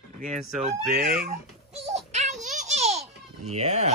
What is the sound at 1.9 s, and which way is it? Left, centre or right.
Child singing, centre.